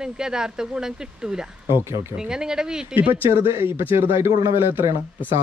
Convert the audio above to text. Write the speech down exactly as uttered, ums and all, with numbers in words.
നിങ്ങൾക്ക് യഥാർത്ഥ ഗുണം കിട്ടൂല. Okay okay. നിങ്ങൾ നിങ്ങളുടെ വീട്ടിൽ ഇപ്പൊ ചെറുത് ഇപ്പൊ ചെറുതായിട്ട് കൊടുക്കുന്ന വില എത്രയാണ്?